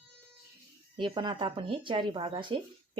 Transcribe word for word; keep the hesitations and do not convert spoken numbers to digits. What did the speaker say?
हे पण आता आपण हे चारी भाग असे.